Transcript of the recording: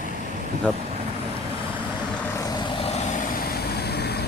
นะครับ